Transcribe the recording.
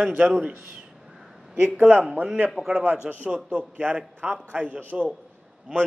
જરૂરી છે. એકલા મનને પકડવા જશો તો ક્યારેક થાપ ખાઈ જશો. મન.